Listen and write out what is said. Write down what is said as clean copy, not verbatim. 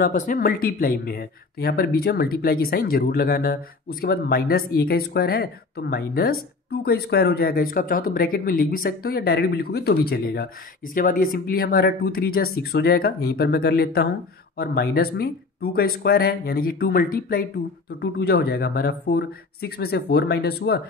आपस में मल्टीप्लाई में है, तो यहाँ पर बीच में मल्टीप्लाई की साइन जरूर लगाना। उसके बाद माइनस ए का स्क्वायर है तो माइनस 2 का स्क्वायर हो जाएगा। इसको आप चाहो तो ब्रैकेट में लिख भी सकते हो या डायरेक्ट भी लिखोगे तो भी चलेगा। इसके बाद ये सिंपली हमारा 2 3 जा 6 हो जाएगा, यहीं पर मैं कर लेता हूँ, और माइनस में 2 का स्क्वायर है यानी कि 2 मल्टीप्लाई 2, तो 2 2 जा हो जाएगा हमारा 4, 6 में से 4 माइनस हुआ।